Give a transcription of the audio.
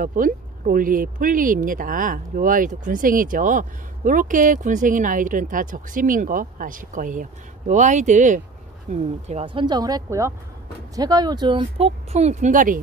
여러분, 롤리폴리입니다. 요 아이도 군생이죠. 요렇게 군생인 아이들은 다 적심인 거 아실 거예요. 요 아이들 제가 선정을 했고요. 제가 요즘 폭풍 분갈이.